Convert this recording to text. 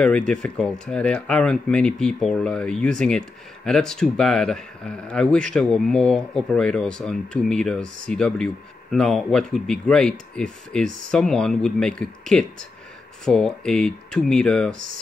Very difficult. There aren't many people using it, and that's too bad. I wish there were more operators on 2 meters CW. Now, what would be great is someone would make a kit for a 2 meter.